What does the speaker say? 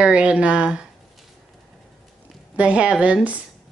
In the heavens.